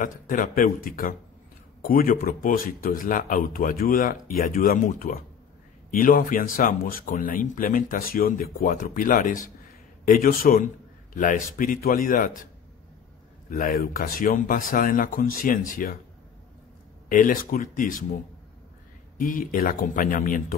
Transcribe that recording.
Terapéutica, cuyo propósito es la autoayuda y ayuda mutua, y lo afianzamos con la implementación de 4 pilares. Ellos son la espiritualidad, la educación basada en la conciencia, el escultismo y el acompañamiento.